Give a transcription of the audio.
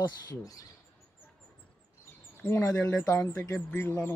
Lassù, una delle tante che brillano.